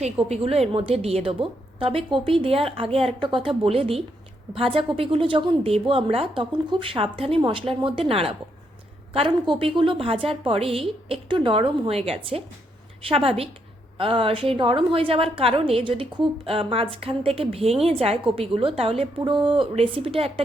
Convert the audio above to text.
সেই কপিগুলো এর মধ্যে দিয়ে দেবো। তবে কপি দেওয়ার আগে আরেকটা কথা বলে দিই, ভাজা কপিগুলো যখন দেবো আমরা তখন খুব সাবধানে মশলার মধ্যে নাড়াবো, কারণ কপিগুলো ভাজার পরেই একটু নরম হয়ে গেছে স্বাভাবিক। সেই নরম হয়ে যাওয়ার কারণে যদি খুব মাঝখান থেকে ভেঙে যায় কপিগুলো, তাহলে পুরো রেসিপিটা একটা